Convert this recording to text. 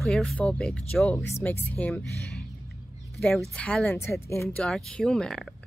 Queerphobic jokes makes him very talented in dark humor.